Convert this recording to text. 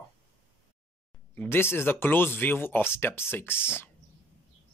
This is the close view of step 6.